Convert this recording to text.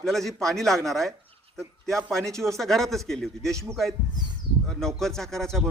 आपल्याला जी पाणी लागणार आहे तर त्या पाण्याची व्यवस्था घरातच केली होती. देशमुख आहेत, नोकर चाकराचा.